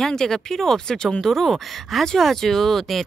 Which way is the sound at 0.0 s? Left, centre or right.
Centre.